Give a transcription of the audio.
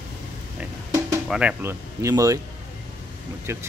Đây, quá đẹp luôn, như mới. Một chiếc.